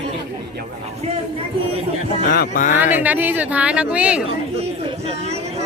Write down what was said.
1 นาทีสุดท้าย อ้าวไป 1 นาทีสุดท้ายนักวิ่ง นาทีสุดท้ายนะคะ